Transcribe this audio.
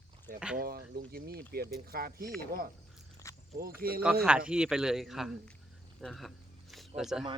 แต่พอลุงจิมมี่เปลี่ยนเป็นคาที่ก็โอเคเลย ก็ขาที่ไปเลยค่ะ นะคะ ก็ประมาณ